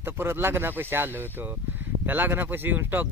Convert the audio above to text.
तर परत लग्नापाशी आलो होतो, त्या लग्नापाशी येऊन स्टॉप.